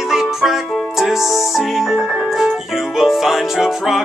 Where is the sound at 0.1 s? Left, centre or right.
Centre.